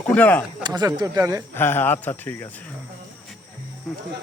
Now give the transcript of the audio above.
কুনেরা? আচ্ছা, তো তাহলে। হ্যাঁ, হ্যাঁ, আচ্ছা, ঠিক আছে।